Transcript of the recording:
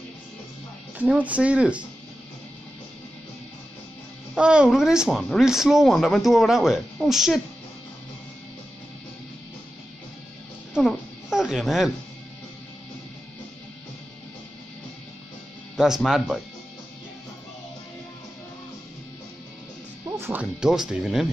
Can you not see this? Oh, look at this one. A real slow one that went over that way. Oh, shit. I don't know. Fucking hell. That's mad, boy. No fucking dust even in here.